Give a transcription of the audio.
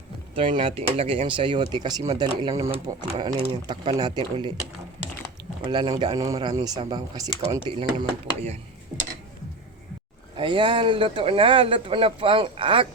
Turn natin ilagay ang sayote kasi madali lang naman po ano yun, takpan natin uli. Wala lang gaanong maraming sabaw kasi kaunti lang naman po ayan. Ayan, luto na. Luto na po ang